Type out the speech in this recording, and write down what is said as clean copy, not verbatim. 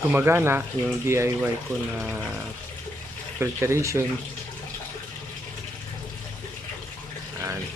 Gumagana yung DIY ko na filtration. Ayan.